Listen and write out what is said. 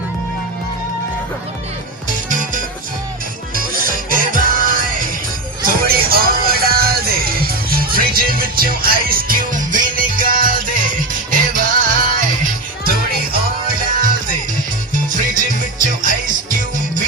थोड़ी और डाल दे, फ्रिज विचों आइस क्यूब भी निकाल दे। ए भाई, थोड़ी और डाल दे, फ्रिज विचों आइस क्यूब।